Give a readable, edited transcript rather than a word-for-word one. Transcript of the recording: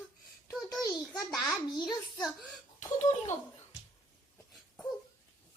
토돌이가 나 밀었어. 토돌이가 뭐야? 코.